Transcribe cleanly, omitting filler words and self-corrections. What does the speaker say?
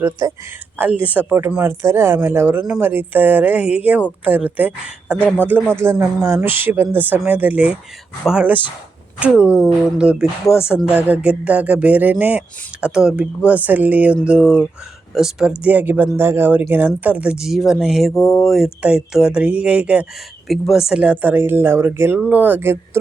ಇರುತ್ತೆ, ಅಲ್ಲಿ ಸಪೋರ್ಟ್ ಮಾಡ್ತಾರೆ, ಆಮೇಲೆ ಅವರನ್ನು ಮರೀತಾರೆ, ಹೀಗೆ ಹೋಗ್ತಾ ಇರುತ್ತೆ. ಅಂದರೆ ಮೊದಲು ಮೊದಲು ನಮ್ಮ ಅನುಶ್ರೀ ಬಂದ ಸಮಯದಲ್ಲಿ ಬಹಳಷ್ಟು ಒಂದು ಬಿಗ್ ಬಾಸ್ ಅಂದಾಗ ಗೆದ್ದಾಗ ಬೇರೆಯೇ, ಅಥವಾ ಬಿಗ್ ಬಾಸಲ್ಲಿ ಒಂದು ಸ್ಪರ್ಧಿಯಾಗಿ ಬಂದಾಗ ಅವರಿಗೆ ನಂತರದ ಜೀವನ ಹೇಗೋ ಇರ್ತಾಯಿತ್ತು. ಆದರೆ ಈಗ ಈಗ ಬಿಗ್ ಬಾಸಲ್ಲಿ ಆ ಥರ ಇಲ್ಲ. ಅವರು ಗೆದ್ದರು.